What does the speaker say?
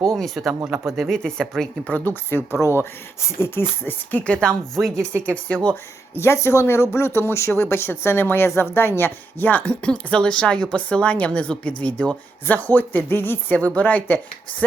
Повністю там можна подивитися про їхню продукцію, про якісь, скільки там видів, скільки всього. Я цього не роблю, тому що, вибачте, це не моє завдання. Я залишаю посилання внизу під відео. Заходьте, дивіться, вибирайте все.